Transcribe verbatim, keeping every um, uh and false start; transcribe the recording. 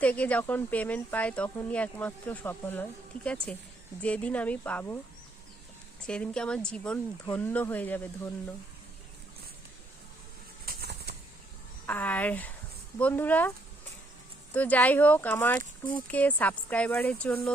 থেকে যখন পেমেন্ট পায় তখনই একমাত্র সফল হয়, ঠিক আছে? যেদিন আমি পাবো সেদিনকে আমার জীবন ধন্য হয়ে যাবে, ধন্য। আর বন্ধুরা, তো যাই হোক, আমার টু কে সাবস্ক্রাইবারের জন্য।